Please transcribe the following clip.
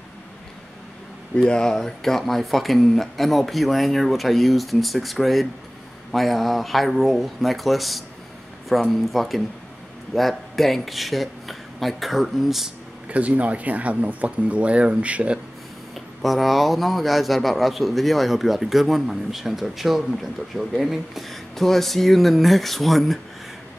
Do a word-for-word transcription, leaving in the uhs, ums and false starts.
We, uh, got my fucking M L P lanyard, which I used in sixth grade. My, uh, Hyrule necklace from fucking that dank shit. My curtains, 'cause, you know, I can't have no fucking glare and shit. But, uh, all in all, guys, that about wraps up the video. I hope you had a good one. My name is Chancellor Chill from Chancellor Chill Gaming. Till I see you in the next one.